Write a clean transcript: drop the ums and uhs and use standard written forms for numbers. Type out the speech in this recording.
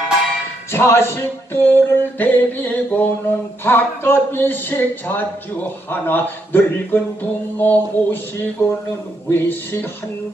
자식들을 데리고는 바깥 외식 자주 하나 늙은 부모 모시고는 외식 한.